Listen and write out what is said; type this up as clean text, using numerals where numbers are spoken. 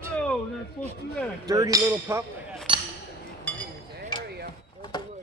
No, not supposed to do that. Dirty little pup.